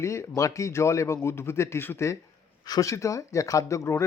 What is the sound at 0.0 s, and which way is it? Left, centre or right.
Speech, left.